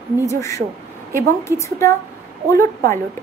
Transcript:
নিজস্ব এবং কিছুটা ওলট পালট।